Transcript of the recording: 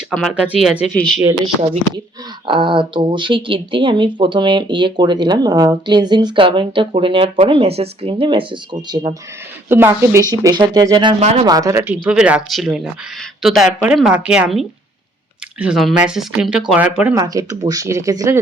আমার কাছেই আছে ফেসিয়ালের সবই কিট। তো সেই কিট দিয়েই আমি প্রথমে ইয়ে করে দিলাম, ক্লিনজিং স্ক্রাবিংটা করে নেওয়ার পরে ম্যাসেজ ক্রিম দিয়ে ম্যাসেজ করছিলাম। তো মাকে বেশি প্রেশার দেওয়া যায় না, আর মা না মাথাটা ঠিকভাবে রাখছিলই না। তো তারপরে মাকে আমি ম্যাসেজ ক্রিমটা করার পরে মাকে একটু বসিয়ে রেখেছিলাম।